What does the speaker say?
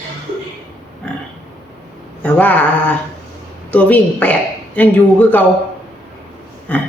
แต่ว่าตัววิ่ง 8 ยังอยู่คือเก่า